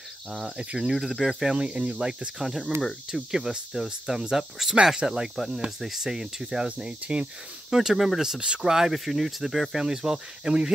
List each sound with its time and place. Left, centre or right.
0.6 s speech: right
0.8 s speech: centre
1.5 s speech: right
2.0 s speech: centre
7.7 s speech: centre